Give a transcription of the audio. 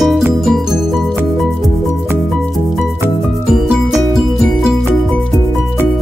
(no speech)